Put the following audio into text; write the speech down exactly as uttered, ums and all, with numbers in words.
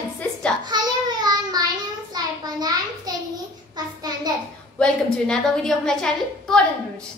Sister. Hello everyone, my name is Laipa and I am studying in first standard. Welcome to another video of my channel, Golden Roots.